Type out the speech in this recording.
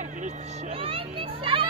There's the shadow.